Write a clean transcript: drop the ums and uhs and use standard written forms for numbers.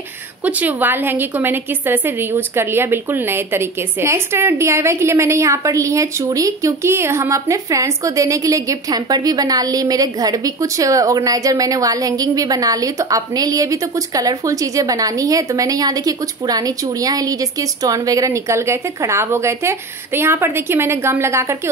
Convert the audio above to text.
कुछ wall hanging को मैंने किस तरह से रीयूज कर लिया बिल्कुल नए तरीके से। नेक्स्ट DIY के लिए मैंने यहाँ पर ली है चूड़ी, क्योंकि हम अपने फ्रेंड्स को देने के लिए गिफ्ट हैम्पर भी बना ली, मेरे घर भी कुछ ऑर्गेनाइजर मैंने वॉल हैंगिंग भी बना ली, तो अपने लिए भी तो कुछ कलरफुल चीजें बनानी है। तो मैंने यहाँ देखिए कुछ पुरानी चूड़ियां ली जिसके स्टोन वगैरह निकल गए थे, खराब हो गए थे। तो यहाँ पर देखिए मैंने गम लगा करके